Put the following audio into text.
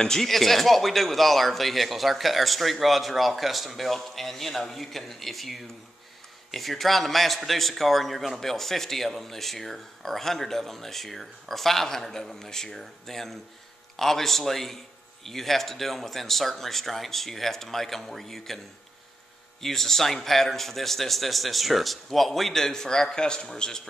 Jeep can. It's what we do with all our vehicles. Our street rods are all custom built, and you know, you can, if you're trying to mass produce a car and you're going to build 50 of them this year, or 100 of them this year, or 500 of them this year, then obviously you have to do them within certain restraints. You have to make them where you can use the same patterns for this, this, this, this, and this. What we do for our customers is